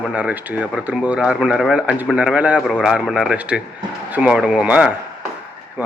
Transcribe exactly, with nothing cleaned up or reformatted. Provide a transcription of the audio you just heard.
மணி நேரம் ரெஸ்ட்டு, அப்புறம் திரும்ப ஒரு ஆறு மணி நேரம் வேலை, அஞ்சு மணி நேரம் வேலை, அப்புறம் ஒரு ஆறு மணி நேரம் ரெஸ்ட்டு. சும்மா விடுவோமா?